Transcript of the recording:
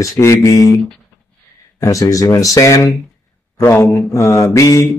Is AB, answer is given same. From B.